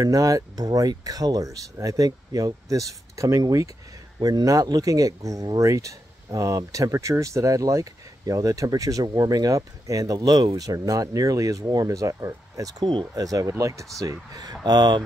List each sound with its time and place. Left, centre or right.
0.0 s speech: right
4.2 s speech: right
13.9 s speech: right